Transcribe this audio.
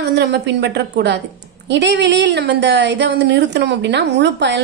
வந்து நம்ம பின்பற்றக்கூடாது. இடைவெளியில் நம்ம இந்த இதை வந்து நிறுத்தணும் அப்படின்னா முழு பயன்.